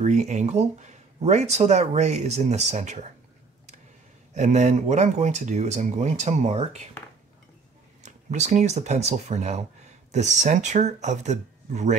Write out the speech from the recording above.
Angle, right so that ray is in the center. And then what I'm going to do is I'm going to mark, I'm just going to use the pencil for now, the center of the ray.